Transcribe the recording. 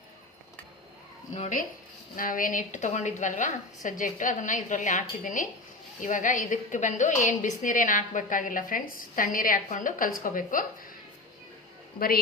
ನೋಡಿ, ನಾವೇನು ಹಿಟ್ಟು ತೊಗೊಂಡಿದ್ವಲ್ವ ಸಜ್ಜೆ ಹಿಟ್ಟು, ಅದನ್ನು ಇದರಲ್ಲಿ ಹಾಕಿದ್ದೀನಿ. ಇವಾಗ ಇದಕ್ಕೆ ಬಂದು ಏನು ಬಿಸಿನೀರೇನು ಹಾಕಬೇಕಾಗಿಲ್ಲ ಫ್ರೆಂಡ್ಸ್, ತಣ್ಣೀರೇ ಹಾಕ್ಕೊಂಡು ಕಲಿಸ್ಕೋಬೇಕು. ಬರೀ.